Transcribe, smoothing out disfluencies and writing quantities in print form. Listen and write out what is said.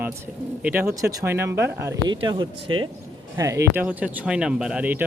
আছে। এটা হচ্ছে 6 নাম্বার, আর এইটা হচ্ছে, হ্যাঁ এইটা হচ্ছে 6 নাম্বার, আর এটা।